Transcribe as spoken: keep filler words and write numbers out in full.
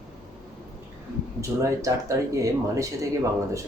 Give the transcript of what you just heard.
জুলাই চার তারিখে মালয়েশিয়া থেকে বাংলাদেশে।